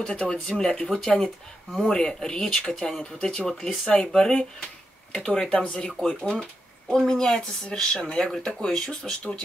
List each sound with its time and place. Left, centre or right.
0.0 s speech: left
3.9 s speech: left